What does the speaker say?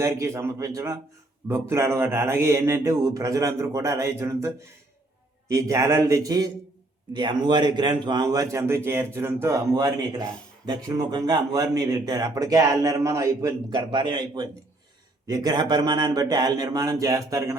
గారికి సమర్పించడం భక్తుల అలవాటు. అలాగే ఏంటంటే ప్రజలందరూ కూడా అలా ఇచ్చడంతో ఈ జాలాలు తెచ్చి అమ్మవారి విగ్రహాన్ని స్వామివారి చెంతకు చేర్చడంతో అమ్మవారిని ఇక్కడ దక్షిణముఖంగా అమ్మవారిని పెట్టారు. అప్పటికే ఆలయ నిర్మాణం అయిపోయింది, గర్భాలయం అయిపోయింది. విగ్రహ పరిమాణాన్ని బట్టి ఆలయ నిర్మాణం చేస్తారు కనుక.